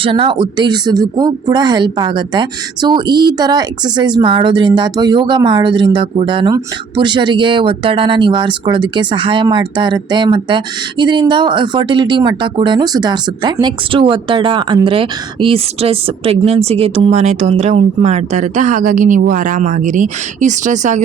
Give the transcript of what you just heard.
ಉತ್ತೇಜಿಸೋದಕ್ಕೂ ಕೂಡ ಹೆಲ್ಪ್ ಆಗುತ್ತೆ. ಸೊ ಈ ಥರ ಎಕ್ಸಸೈಸ್ ಮಾಡೋದ್ರಿಂದ ಅಥವಾ ಯೋಗ ಮಾಡೋದ್ರಿಂದ ಕೂಡ ಪುರುಷರಿಗೆ ಒತ್ತಡನ ನಿವಾರಿಸ್ಕೊಳ್ಳೋದಕ್ಕೆ ಸಹಾಯ ಮಾಡ್ತಾ ಇರುತ್ತೆ ಮತ್ತು ಇದರಿಂದ ಫರ್ಟಿಲಿಟಿ ಮಟ್ಟ ಕೂಡ ಸುಧಾರಿಸುತ್ತೆ. ನೆಕ್ಸ್ಟು ಒತ್ತಡ ಅಂದರೆ ಈ ಸ್ಟ್ರೆಸ್ ಪ್ರೆಗ್ನೆನ್ಸಿಗೆ ತುಂಬಾ ತೊಂದರೆ ಉಂಟು ಮಾಡ್ತಾ ಇರುತ್ತೆ. ಹಾಗಾಗಿ ನೀವು ಆರಾಮಾಗಿರಿ. ಈ ಸ್ಟ್ರೆಸ್.